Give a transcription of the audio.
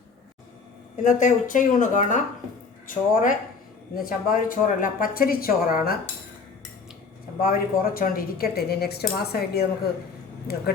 ഇന്നത്തെ ഉച്ചയൂണ് കാണാം. ചോറ് ഇന്ന് ചമ്പാവരി ചോറല്ല, പച്ചരി ചോറാണ്. ചമ്പാവരി കുറച്ചുകൊണ്ടിരിക്കട്ടെ, ഇനി നെക്സ്റ്റ് മാസം വലിയ നമുക്ക്.